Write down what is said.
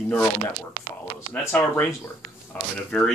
Neural network follows. And that's how our brains work, in a very